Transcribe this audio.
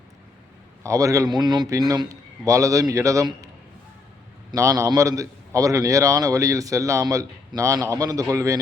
அவர்கள் முன்னும் பின்னும் வலதும் இடதும் நான் அமர்ந்து அவர்கள் நேரான வழியில் செல்லாமல் நான் அமர்ந்து கொள்வேன்.